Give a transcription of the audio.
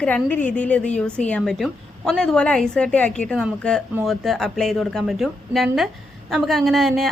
രണ്ട് രീതിയിൽ ഇത് യൂസ് ചെയ്യാൻ പറ്റും. ഒന്ന്, ഇതുപോലെ ഐസ് കട്ടി ആക്കിയിട്ട് നമുക്ക് മുഖത്ത് അപ്ലൈ ചെയ്ത് കൊടുക്കാൻ പറ്റും. രണ്ട്, നമുക്ക് അങ്ങനെ തന്നെ.